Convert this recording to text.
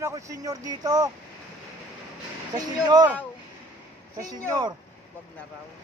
Ako senior dito. Sa senior. Daw. Sa senior. Wag na raw.